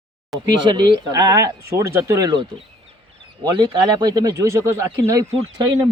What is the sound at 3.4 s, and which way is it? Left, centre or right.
Speech, centre.